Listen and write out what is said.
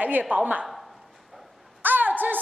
来越饱满。二之。